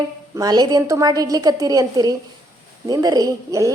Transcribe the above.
ಮಾಲೇದಿ ಅಂತೂ ಮಾಡಿ ಇಡ್ಲಿಕತ್ತೀರಿ ಅಂತೀರಿ, ನಿಂದ್ರಿ ಎಲ್ಲ.